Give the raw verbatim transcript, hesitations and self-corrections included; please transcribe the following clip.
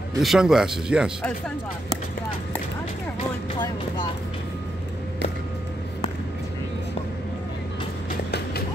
Your sunglasses, yes. Oh, sunglasses, yeah. I can't really play with glasses.